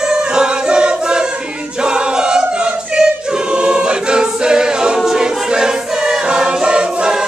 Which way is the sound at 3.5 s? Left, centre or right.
Right.